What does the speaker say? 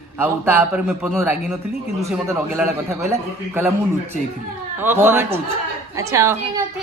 ଆଉ ତାପରେ ମୁଁ ଏପର୍ଯ୍ୟନ୍ତ ରାଗି ନଥିଲି, କିନ୍ତୁ ସେ ମତେ ଲଗେଇଲା ବେଳେ କଥା କହିଲା, କହିଲା ମୁଁ ଲୁଚେଇଥିଲି, ପରେ କହୁଛି। ଆଚ୍ଛା।